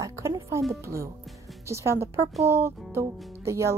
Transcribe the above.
I couldn't find the blue. Just found the purple, the yellow.